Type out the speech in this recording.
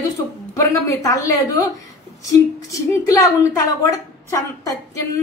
శుభ్రంగా మీ తల లేదు, చింక్లా ఉన్న తల కూడా చిన్న.